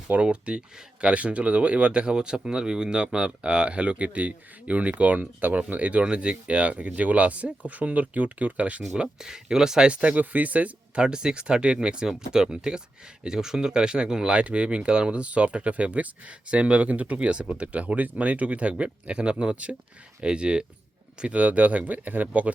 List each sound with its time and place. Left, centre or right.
0.1 s speech: right
9.0 s speech: centre
9.9 s speech: right